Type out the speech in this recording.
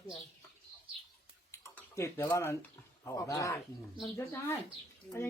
ติดแต่ว่ามันเอาออกได้ มันจะได้